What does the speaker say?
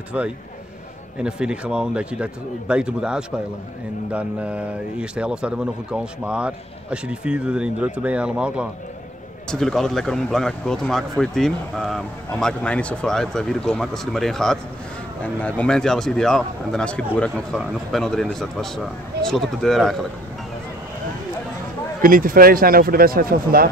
2. En dan vind ik gewoon dat je dat beter moet uitspelen. En dan de eerste helft hadden we nog een kans, maar als je die vierde erin drukt, dan ben je helemaal klaar. Het is natuurlijk altijd lekker om een belangrijke goal te maken voor je team. Al maakt het mij niet zoveel uit wie de goal maakt als hij er maar in gaat. En het moment, ja, was ideaal. En daarna schiet Burak nog een panel erin, dus dat was het slot op de deur eigenlijk. Kun je niet tevreden zijn over de wedstrijd van vandaag?